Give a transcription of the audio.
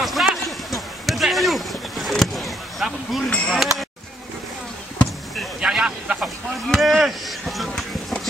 Ja, Rafał. Nie!